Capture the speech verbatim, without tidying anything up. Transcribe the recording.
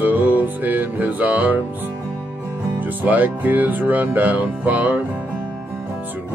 In his arms, just like his rundown farm. Soon.